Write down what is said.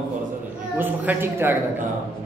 اوس خو ښه ټیک ټاک ده.